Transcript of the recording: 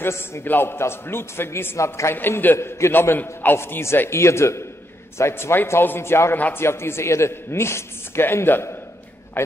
Christen glaubt. Das Blutvergießen hat kein Ende genommen auf dieser Erde. Seit 2000 Jahren hat sich auf dieser Erde nichts geändert. Ein